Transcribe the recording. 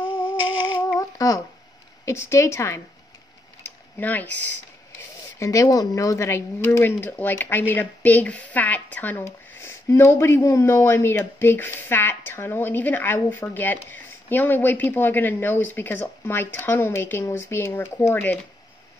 Oh, it's daytime. Nice. And they won't know that I ruined, like, I made a big fat tunnel. Nobody will know I made a big fat tunnel, and even I will forget. The only way people are going to know is because my tunnel making was being recorded.